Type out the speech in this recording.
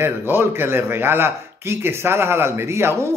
Gol que le regala Kike Salas a la Almería, un